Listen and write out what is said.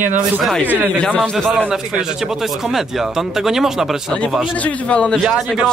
Nie no, Słuchaj, ja mam wywalone w twoje życie, bo to jest komedia. To tego nie można brać na poważnie. Ale nie powinieneś mieć wywalone w Ja nie biorę.